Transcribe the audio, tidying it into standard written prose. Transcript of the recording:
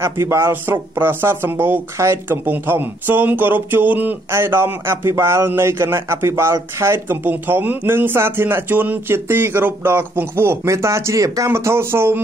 អភិបាលស្រុកប្រាសាទសម្បូរខេត្តកំពង់ធំ។ សូមគោរពជូនឯកឧត្តមអភិបាលនៃគណៈអភិបាលខេត្តកំពង់ធំ និងសាធារណជនជាទីគោរពដ៏ខ្ពង់ខ្ពស់ មេត្តាជ្រាបកម្មវត្ថុសូម។